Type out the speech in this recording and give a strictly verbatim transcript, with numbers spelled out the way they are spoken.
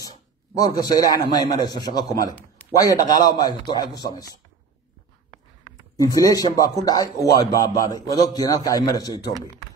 Boorka Saylacna ma imanayso, shaqo kuma leh, waayo dhaqaalaha ma haysato waxay ku samayso. Inflation baa ku dhacay oo waa baabaaday. Waad ogtihiin halka ay marayso Etoobiya.